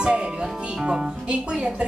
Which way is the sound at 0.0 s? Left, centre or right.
Right.